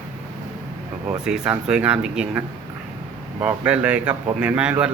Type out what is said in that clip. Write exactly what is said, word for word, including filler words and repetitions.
โอ้โหสีสันสวยงามจริงๆฮะ บอกได้เลยครับผมเห็นไหมลวด